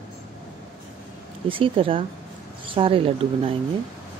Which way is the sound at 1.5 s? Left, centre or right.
Right.